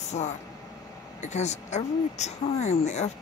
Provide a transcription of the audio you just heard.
Thought, because every time the